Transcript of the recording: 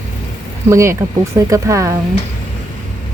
มะแงะก็ปลูกใส่กระถาง